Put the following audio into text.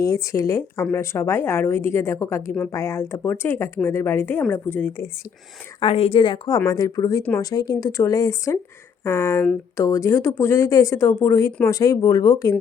মেয়ে ছেলে আমরা সবাই। আর ওইদিকে দেখো কাকিমা পায়ে আলতা পড়ছে, এই কাকিমাদের বাড়িতেই আমরা পুজো দিতে এসেছি। আর এই যে দেখো আমাদের পুরোহিত মশাই কিন্তু চলে এসেছেন। তো যেহেতু পুজো দিতে এসেছে তো পুরোহিত মশাই বলবো, কিন্তু।